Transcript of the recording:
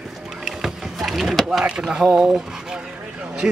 Black in the hull.